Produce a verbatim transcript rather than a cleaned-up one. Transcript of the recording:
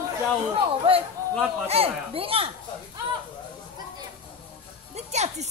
我买，欸，你啊，你食一。